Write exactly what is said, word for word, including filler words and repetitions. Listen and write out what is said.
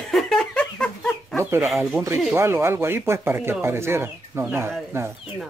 No, pero algún ritual o algo ahí, pues, para que No, apareciera. Nada, No, nada, nada. No.